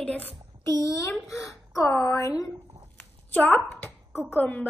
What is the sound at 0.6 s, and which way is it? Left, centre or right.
Speech, left.